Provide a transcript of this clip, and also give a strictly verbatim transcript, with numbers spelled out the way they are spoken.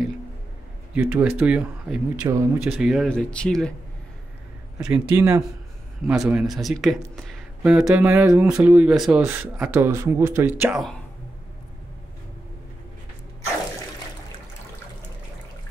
El YouTube Studio. Hay muchos, muchos seguidores de Chile, Argentina, más o menos. Así que, bueno, de todas maneras, un saludo y besos a todos. Un gusto y chao.